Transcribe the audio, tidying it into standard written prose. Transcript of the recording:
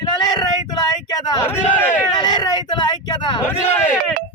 రైతుల ఐక్యత, రైతుల ఐక్యత.